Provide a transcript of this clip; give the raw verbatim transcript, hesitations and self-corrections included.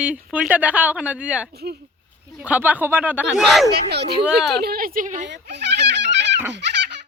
ফুলটা দেখা ওখানে দিদা, খোপা খোপাটা দেখা না। দেখ না।